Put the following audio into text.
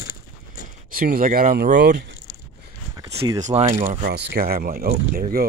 As soon as I got on the road, I could see this line going across the sky. I'm like, oh, there it goes.